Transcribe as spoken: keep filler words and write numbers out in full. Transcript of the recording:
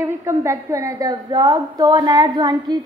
Welcome back to another vlog. तो अनाया जुहान की।